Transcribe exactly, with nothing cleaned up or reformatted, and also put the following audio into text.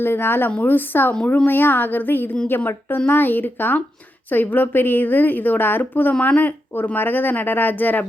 நாளில் முழுசாக முழுமையாக ஆகிறது இது இங்கே மட்டும்தான் இருக்காம். ஸோ இவ்வளோ பெரிய இது, இதோட அற்புதமான ஒரு மரகத நடராஜர்.